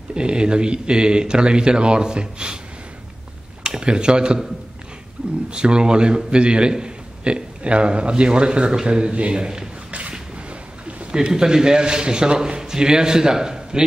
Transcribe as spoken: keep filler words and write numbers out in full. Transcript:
E la vi- e tra la vita e la morte. E perciò, se uno vuole vedere, eh, a Diegora c'è una cappella del genere, che è tutta diversa, che sono diverse da...